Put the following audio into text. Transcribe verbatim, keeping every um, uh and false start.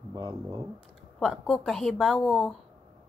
Balo. Wa ko kahibawo.